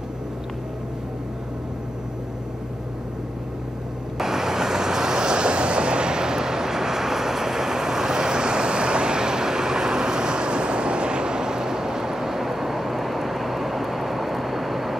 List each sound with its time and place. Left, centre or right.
4.2 s vehicle: centre